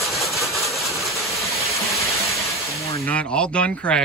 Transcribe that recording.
More nut, all done cracked.